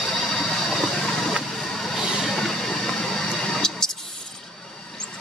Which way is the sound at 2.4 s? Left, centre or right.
Centre.